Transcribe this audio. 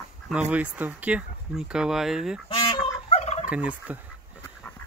На выставке в Николаеве. Наконец-то.